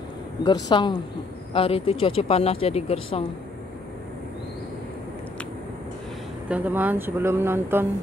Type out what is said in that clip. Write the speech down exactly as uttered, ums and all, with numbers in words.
Gersang. Hari itu cuaca panas jadi gersang. Teman-teman, sebelum nonton.